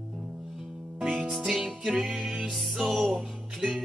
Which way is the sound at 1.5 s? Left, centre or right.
Centre.